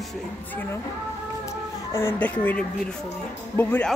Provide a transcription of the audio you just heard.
You know, and then decorate it beautifully. But without.